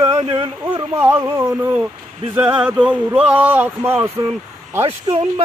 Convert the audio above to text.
Gönül ırmağını bize doğru akmasın. Aşkın.